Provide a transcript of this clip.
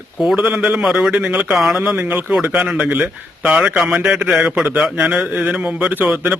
കൂടുതൽ എന്തെങ്കിലും മറുപടി നിങ്ങൾ കാണുന്ന നിങ്ങൾക്ക് കൊടുക്കാനുണ്ടെങ്കിൽ താഴെ കമന്റായിട്ട് രേഖപ്പെടുത്തുക. ഞാൻ ഇതിനു മുമ്പ് ഒരു ചോദ്യത്തിന്